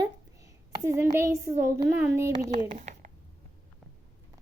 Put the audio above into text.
Sizin beyinsiz olduğunu anlayabiliyorum.